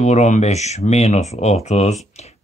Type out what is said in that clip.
Vur 15 minus 30.